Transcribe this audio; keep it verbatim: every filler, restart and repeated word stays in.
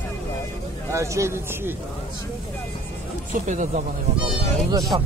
Erkekdir, dişi. Super də cavan heyvan. Onu da şaq.